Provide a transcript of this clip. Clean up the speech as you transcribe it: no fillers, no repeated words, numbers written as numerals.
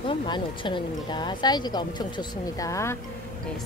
15,000원입니다. 사이즈가 엄청 좋습니다. 네.